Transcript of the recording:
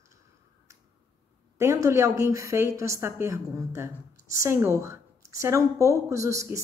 Tendo-lhe alguém feito esta pergunta: Senhor, serão poucos os que